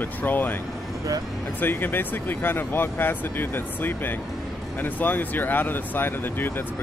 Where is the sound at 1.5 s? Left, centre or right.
Left.